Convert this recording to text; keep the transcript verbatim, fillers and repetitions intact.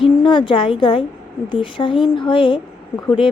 বিভিন্ন জায়গায় দিশাহীন হয়ে ঘুরে।